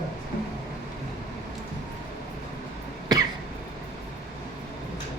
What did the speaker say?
(no speech)